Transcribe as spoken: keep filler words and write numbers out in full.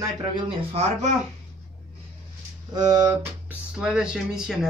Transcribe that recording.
Najpravilnije farba. E, sledeća emisija ne.